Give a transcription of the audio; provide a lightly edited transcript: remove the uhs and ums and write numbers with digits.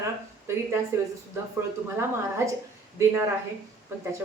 तरी त्या सेवेचं सुद्धा फळ तुम्हाला महाराज देणार आहे. पण त्याच्या